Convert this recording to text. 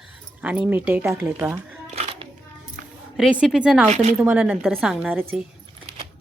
आणि मीठही टाकले पहा. रेसिपीचं नाव तर मी तुम्हाला नंतर सांगणारच आहे.